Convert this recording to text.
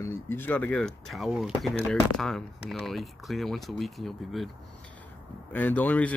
You just got to get a towel and clean it every time. You know, you can clean it once a week and you'll be good. And the only reason